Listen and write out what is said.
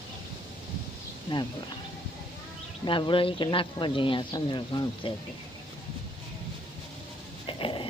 ડાબડો ડાબડો એ કે નાખવો જોઈએ, આ ચંદ્ર ઘણું છે તે.